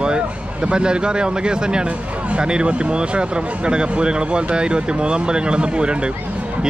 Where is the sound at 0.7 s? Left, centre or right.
Right.